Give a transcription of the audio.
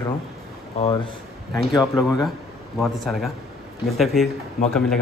रहा हूँ। और thank you आप लोगों का, बहुत अच्छा लगा। मिलते हैं फिर, मौका मिलेगा।